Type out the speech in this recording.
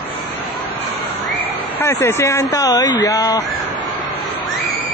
看谁先按到而已哦。